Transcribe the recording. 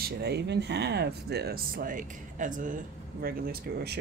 Should I even have this like as a regular skirt, or should